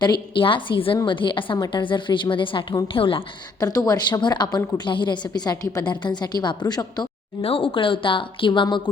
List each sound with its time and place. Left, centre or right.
0.0 s a woman's voice: left
3.6 s a woman's voice: left
7.6 s a woman's voice: left